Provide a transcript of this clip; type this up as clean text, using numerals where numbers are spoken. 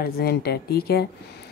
Present है, ठीक है।